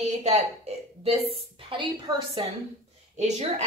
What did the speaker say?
That this petty person is your